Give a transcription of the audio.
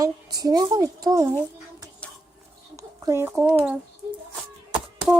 지내고 있어요. 그리고 또.